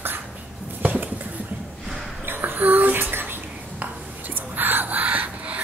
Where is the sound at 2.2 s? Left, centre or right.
Right.